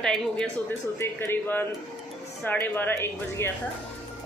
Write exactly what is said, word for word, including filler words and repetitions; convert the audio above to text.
Time हो गया सोते सोते, करीबन साढ़े बारह एक बज गया था।